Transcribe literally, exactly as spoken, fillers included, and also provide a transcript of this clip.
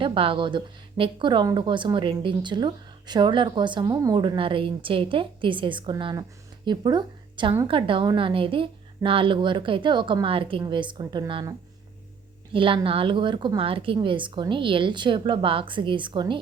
బాగోదు. Neck round కోసము రెండించులు, షోల్డర్ కోసము మూడున్నర ఇంచు అయితే తీసేసుకున్నాను. ఇప్పుడు చంక డౌన్ అనేది నాలుగు వరకు అయితే ఒక మార్కింగ్ వేసుకుంటున్నాను. ఇలా నాలుగు వరకు మార్కింగ్ వేసుకొని ఎల్ షేప్లో బాక్స్ గీసుకొని.